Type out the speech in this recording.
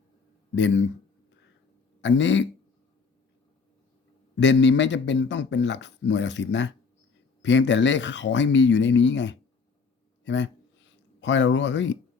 เด่น อันนี้ เด่นนี้ไม่จำเป็นต้องเป็นหลักหน่วยหลักสิบนะ เพียงแต่เลขขอให้มีอยู่ในนี้ไง ใช่ไหม พอเรารู้ว่าเฮ้ย